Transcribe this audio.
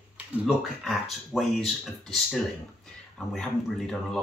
Look at ways of distilling, and we haven't really done a lot.